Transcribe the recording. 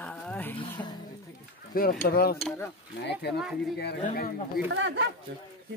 ନାଇଁ।